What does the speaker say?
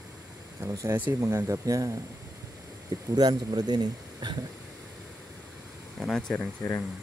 Kalau saya sih menganggapnya liburan seperti ini. Karena jarang-jarang.